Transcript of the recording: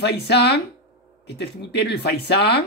Faisán, este es puntero, el faisán.